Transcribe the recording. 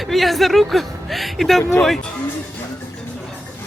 Меня за руку и домой.